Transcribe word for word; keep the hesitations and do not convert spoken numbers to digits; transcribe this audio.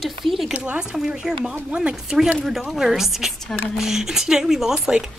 Defeated because last time we were here, Mom won like three hundred dollars. This time. And today we lost like